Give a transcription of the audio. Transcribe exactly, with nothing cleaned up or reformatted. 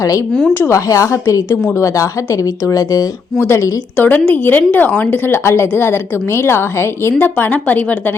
மூன்று வகையாக பிரித்து மூடுவதாக தெரிவித்துள்ளது. முதலில், தொடர்ந்து இரண்டு ஆண்டுகள் அல்லது அதற்கு மேலாக எந்த பண பரிவர்த்தனை.